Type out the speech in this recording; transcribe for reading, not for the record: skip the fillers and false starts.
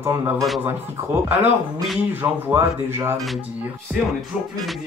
Entendre ma voix dans un micro. Alors oui, j'en vois déjà me dire. Tu sais, on est toujours plus exigeant.